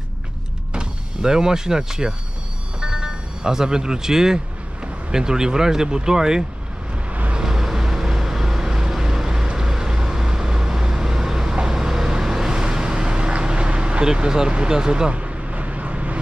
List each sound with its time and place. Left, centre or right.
0.7 s speech: centre
2.8 s a sound: centre
5.1 s speech: centre
7.1 s vehicle: right
7.4 s vehicle: centre
14.5 s speech: right
15.1 s vehicle: right